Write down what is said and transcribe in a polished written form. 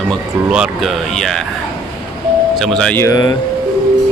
Keluarga, ya. Sama saya.